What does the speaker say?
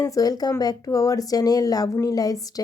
Welcome back to our channel Laboni lifestyle.